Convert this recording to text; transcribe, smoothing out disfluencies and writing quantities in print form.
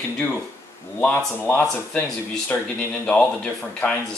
Can do lots and lots of things if you start getting into all the different kinds of